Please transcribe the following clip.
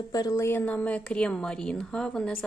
Перлинами, крем Марінга. Вони